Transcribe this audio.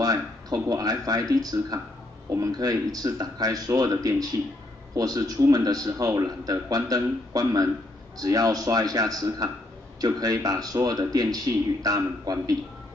外，透过 RFID 磁卡，我们可以一次打开所有的电器，或是出门的时候懒得关灯关门，只要刷一下磁卡，就可以把所有的电器与大门关闭。